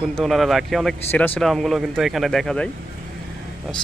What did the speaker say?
কিন্তু ওনারা রাখে। অনেক সেরা সেরা আমগুলো কিন্তু এখানে দেখা যায়।